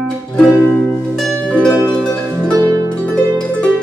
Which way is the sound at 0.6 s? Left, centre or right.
Left.